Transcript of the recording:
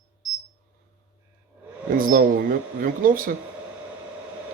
Він знову вімкнувся.